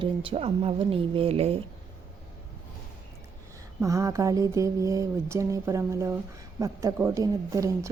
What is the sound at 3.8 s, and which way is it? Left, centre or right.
Speech, centre.